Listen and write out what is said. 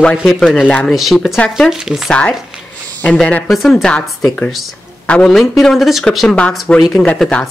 White paper and a laminate sheet protector inside, and then I put some dot stickers. I will link below in the description box where you can get the dot.